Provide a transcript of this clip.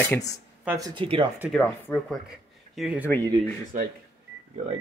Seconds. 5 seconds. Take it off. Take it off real quick. Here's what you do. You just like, you go like.